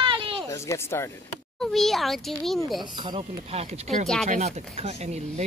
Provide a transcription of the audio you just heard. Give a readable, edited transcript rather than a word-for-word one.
Let's get started. We are doing this. Cut open the package carefully. Try not to cut any.